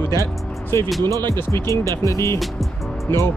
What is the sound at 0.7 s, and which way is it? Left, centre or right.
Speech, left.